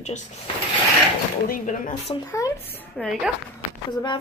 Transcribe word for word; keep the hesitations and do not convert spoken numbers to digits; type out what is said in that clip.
Just leave it a mess sometimes. There you go. There's a bathroom.